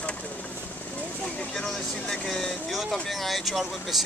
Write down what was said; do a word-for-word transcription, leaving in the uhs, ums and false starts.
Y quiero decirle que Dios también ha hecho algo especial.